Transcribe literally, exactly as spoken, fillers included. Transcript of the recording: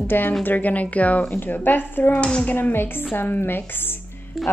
Then they're gonna go into a bathroom. I'm gonna make some mix.